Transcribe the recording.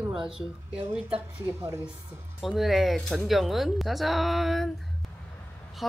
아주 야물딱지게 바르겠어. 오늘의 전경은 짜잔!